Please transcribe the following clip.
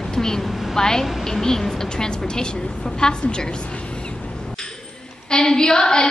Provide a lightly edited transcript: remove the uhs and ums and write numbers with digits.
To mean by a means of transportation for passengers. Envió el.